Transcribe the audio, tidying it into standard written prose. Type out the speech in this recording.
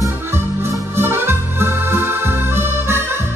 (no speech)